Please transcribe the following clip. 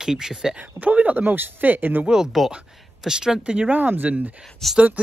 Keeps you fit. Well, probably not the most fit in the world, but for strengthening your arms and strengthening.